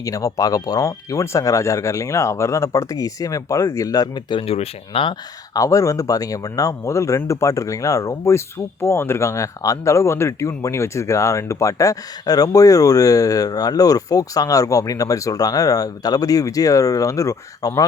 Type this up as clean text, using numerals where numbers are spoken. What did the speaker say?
நம்ம பார்க்க போகிறோம். யுவன் சங்கர் ராஜா இருக்கார் இல்லைங்களா, அவர் தான் அந்த படத்துக்கு இசையமைப்பாளர். இது எல்லாருக்குமே தெரிஞ்ச ஒரு விஷயம் தான். அவர் வந்து பார்த்திங்க அப்படின்னா முதல் 2 பாட்டு இருக்கு இல்லைங்களா, ரொம்பவே சூப்பராக வந்திருக்காங்க. அந்த அளவுக்கு வந்து டியூன் பண்ணி வச்சிருக்கிறார் 2 பாட்டை. ரொம்பவே ஒரு நல்ல ஒரு ஃபோக் சாங்காக இருக்கும் அப்படின்ற மாதிரி சொல்கிறாங்க. தளபதி விஜய் அவர்களை வந்து ரொம்ப நாள்.